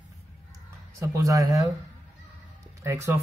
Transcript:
Suppose I have x of